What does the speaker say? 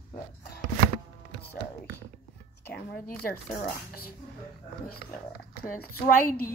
Look. Sorry. Camera. These are Thurox. Let's ride.